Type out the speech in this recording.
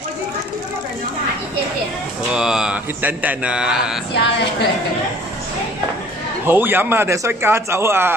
一点点。哇，一点点啊！加嘞。好飲啊，定需加酒啊！